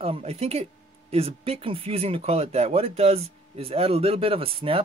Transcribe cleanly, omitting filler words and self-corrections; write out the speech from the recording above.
I think it is a bit confusing to call it that. What it does is add a little bit of a snap.